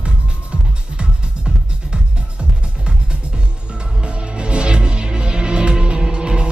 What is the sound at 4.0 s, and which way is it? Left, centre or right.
Music, right.